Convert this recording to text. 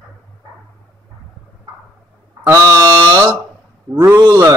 A ruler.